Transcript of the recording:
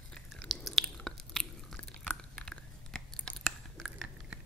(no speech)